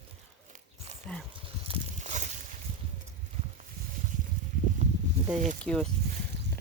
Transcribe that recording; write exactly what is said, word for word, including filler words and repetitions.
Все. Деякі ось.